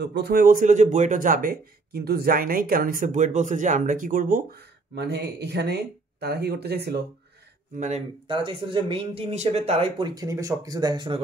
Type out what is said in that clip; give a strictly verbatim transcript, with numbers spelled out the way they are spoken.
তো প্রথমে বলছিল যে বুয়েটও যাবে, কিন্তু যায় নাই, কারণ হচ্ছে বুয়েট বলছে যে আমরা কি করব, মানে এখানে তারা কি করতে চাইছিল, মানে তারা চাইছিল যে মেইন টিম হিসেবে তারাই পরীক্ষা নিবে, সবকিছু দেখাশোনা।